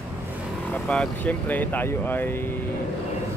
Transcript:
Kapag siyempre tayo ay